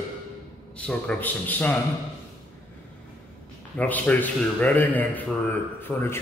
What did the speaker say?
Soak up some sun. Enough space for your bedding and for furniture.